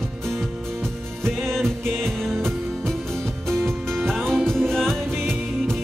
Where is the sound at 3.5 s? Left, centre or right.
Right.